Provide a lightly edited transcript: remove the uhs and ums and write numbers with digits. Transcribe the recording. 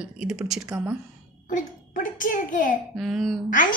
இது பிடிச்சிருக்காமா? பிடிச்சிருக்கு. ம்.